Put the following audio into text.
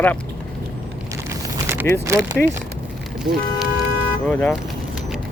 Sarap. This good taste? Good. Good, ah.